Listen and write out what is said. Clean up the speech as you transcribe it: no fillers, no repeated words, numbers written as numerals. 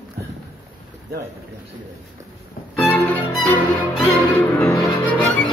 Давай, прям сыграй.